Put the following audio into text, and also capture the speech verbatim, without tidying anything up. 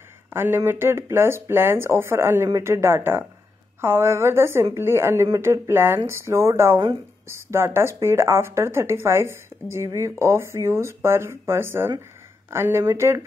Unlimited Plus plans offer unlimited data. However, the Simply Unlimited plan slow down data speed after thirty-five G B of use per person. Unlimited.